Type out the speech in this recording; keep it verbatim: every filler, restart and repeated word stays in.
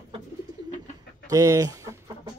Chế.